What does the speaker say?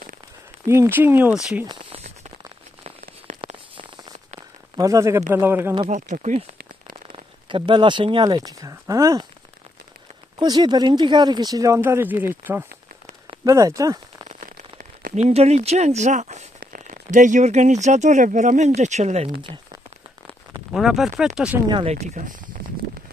Ingegnosi. Guardate che bel lavoro che hanno fatto qui. Che bella segnaletica, eh? Così per indicare che si deve andare diritto. Vedete? L'intelligenza degli organizzatori è veramente eccellente. Una perfetta segnaletica.